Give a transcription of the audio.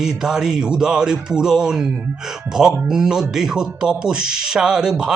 দ্বারে উদর পূরণ, ভগ্ন দেহ তপস্যার।